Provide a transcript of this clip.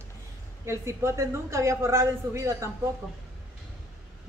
El cipote nunca había forrado en su vida tampoco.